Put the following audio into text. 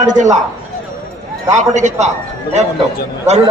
జిల్లా దాపటిగిత్త లెఫ్ట్ గరుడ.